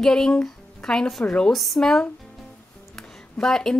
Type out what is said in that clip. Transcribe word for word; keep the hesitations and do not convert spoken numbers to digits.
Getting kind of a rose smell, but in